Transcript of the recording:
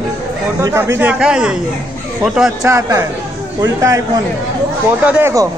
ये कभी देखा है? ये फोटो अच्छा आता है, उल्टा आईफोन। फोटो देखो।